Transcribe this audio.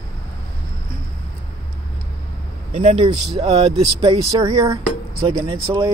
And then there's this spacer here. It's like an insulator.